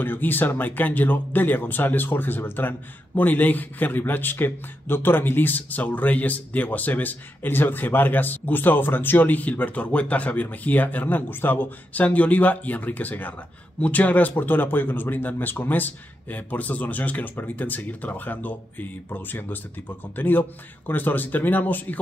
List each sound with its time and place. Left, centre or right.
0.0 s a man's voice: left